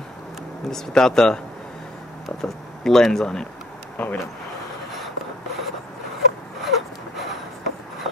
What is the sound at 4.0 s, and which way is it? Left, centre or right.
Speech, left.